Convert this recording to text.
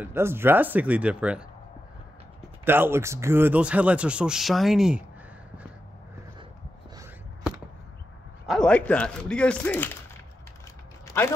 That's drastically different. That looks good. Those headlights are so shiny. I like that. What do you guys think? I know.